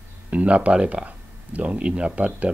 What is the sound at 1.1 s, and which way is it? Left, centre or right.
Speech, right.